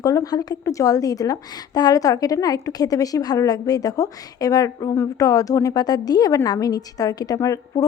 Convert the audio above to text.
করলাম, হালকা একটু জল দিয়ে দিলাম, তাহলে তরকারিটা না একটু খেতে বেশি ভালো লাগবে। এই দেখো এবার ধনে পাতা দিয়ে এবার নামিয়ে নিচ্ছি। তরকারিটা আমার পুরো।